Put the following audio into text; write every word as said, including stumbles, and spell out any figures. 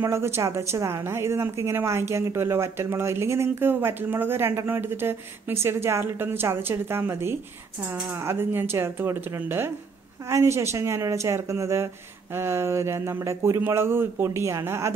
മുളക് ചതച്ചതാണ്. ഇത് നമുക്കിങ്ങനെ വാങ്ങിക്കാൻ കിട്ടുമല്ലോ വറ്റൽമുളക്. ഇല്ലെങ്കിൽ നിങ്ങൾക്ക് വറ്റൽമുളക് രണ്ടെണ്ണം എടുത്തിട്ട് മിക്സിയുടെ ജാറിലിട്ടൊന്ന് ചതച്ചെടുത്താൽ മതി. അത് ഞാൻ ചേർത്ത് കൊടുത്തിട്ടുണ്ട്. അതിനുശേഷം ഞാനിവിടെ ചേർക്കുന്നത് നമ്മുടെ കുരുമുളക് പൊടിയാണ്. അത്.